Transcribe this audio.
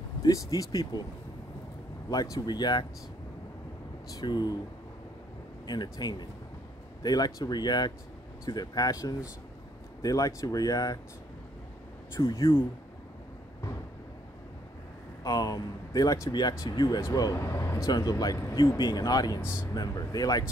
These people like to react to entertainment. They like to react to their passions. They like to react to you. They like to react to you as well in terms of like you being an audience member. They like